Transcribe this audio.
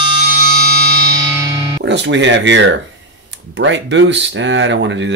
What else do we have here? Bright Boost. I don't want to do